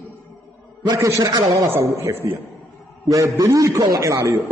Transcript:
Marka sharcada labadaasaa lagu xifdiya, waa daliilkoo la ilaaliyo.